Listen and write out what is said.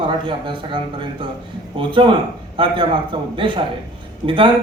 मराठी अभ्यासकांपर्यंत पोहोचवणं हा त्यामागचा उद्देश आहे. निदान.